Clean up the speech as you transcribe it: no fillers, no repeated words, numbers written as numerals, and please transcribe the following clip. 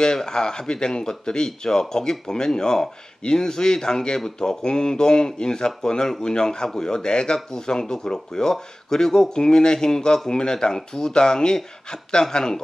합의된 것들이 있죠. 거기 보면요, 인수위 단계부터 공동 인사권을 운영하고요. 내각 구성도 그렇고요. 그리고 국민의힘과 국민의당 두 당이 합당하는 것.